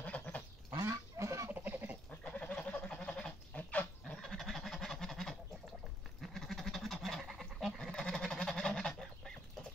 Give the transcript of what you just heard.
(no speech)